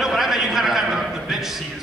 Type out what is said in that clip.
No, but I bet you kind of got the bench seat.